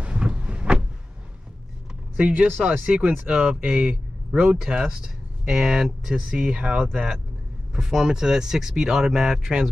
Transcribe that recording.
So you just saw a sequence of a road test and to see how that performance of that 6-speed automatic.